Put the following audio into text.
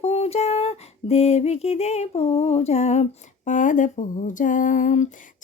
పూజ దేవికిదే పూజ పాద పూజ.